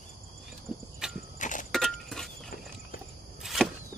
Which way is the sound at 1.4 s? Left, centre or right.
Left.